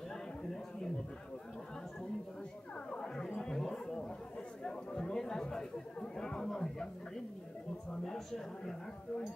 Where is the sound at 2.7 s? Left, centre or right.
Centre.